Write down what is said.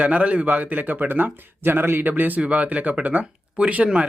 General വിഭാഗത്തിലൊക്കെ പെടുന്ന, general EWS വിഭാഗത്തിലൊക്കെ പെടുന്ന പുരുഷന്മാർ.